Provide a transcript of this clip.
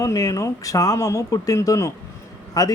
నేను క్షామము పుట్టింతును. అది.